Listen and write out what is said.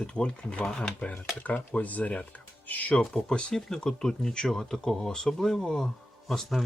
Вольт 2 ампери. Така ось зарядка. Що по посібнику, тут нічого такого особливого. Основні